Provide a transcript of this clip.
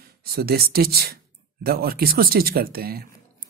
So they stitch the, और किसको stitch करते हैं?